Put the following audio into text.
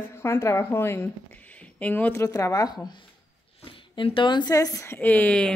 Juan trabajó en otro trabajo. Entonces,